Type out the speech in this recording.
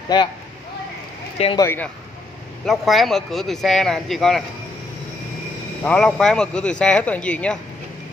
Đây ạ, trang bị nè, lóc khóa mở cửa từ xa nè anh chị coi nè. Đó, lóc khóa mở cửa từ xa hết toàn diện nhá.